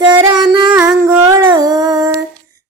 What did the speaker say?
करा ना आंघोळ.